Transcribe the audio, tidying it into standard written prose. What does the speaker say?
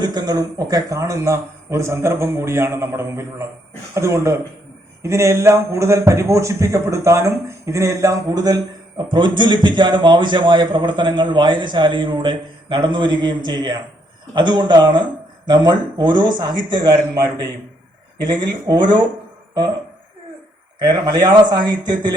ഒരുക്കങ്ങളും ഒക്കെ കാണുന്ന ഒരു സന്ദർഭം കൂടിയാണ് നമ്മുടെ മുമ്പിലുള്ളത്. അതുകൊണ്ട് ഇതിനെയെല്ലാം കൂടുതൽ പരിപോഷിപ്പിക്കപ്പെടുത്താനും ഇതിനെയെല്ലാം കൂടുതൽ പ്രോജ്വലിപ്പിക്കാനും ആവശ്യമായ പ്രവർത്തനങ്ങൾ വായനശാലയിലൂടെ നടന്നു വരികയും ചെയ്യുകയാണ്. അതുകൊണ്ടാണ് നമ്മൾ ഓരോ സാഹിത്യകാരന്മാരുടെയും ഇല്ലെങ്കിൽ ഓരോ മലയാള സാഹിത്യത്തിലെ